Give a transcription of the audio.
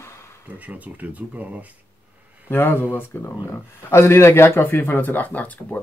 Deutschland sucht den Superhorst. Ja, sowas, genau. Ja. Also Lena Gercke auf jeden Fall 1988 geboren.